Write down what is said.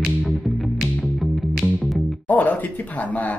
อ้อแล้วอาทิตย์ที่ผ่านมา